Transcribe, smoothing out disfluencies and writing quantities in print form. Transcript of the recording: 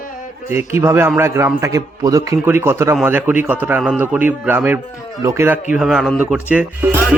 যে কিভাবে আমরা গ্রামটাকে প্রদক্ষিণ করি, কতটা মজা করি, কতটা আনন্দ করি, গ্রামের লোকেরা কিভাবে আনন্দ করছে।